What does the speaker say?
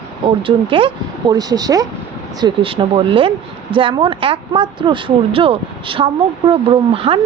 অর্জুনকে পরিশেষে শ্রীকৃষ্ণ বললেন, যেমন একমাত্র সূর্য সমগ্র ব্রহ্মাণ্ড।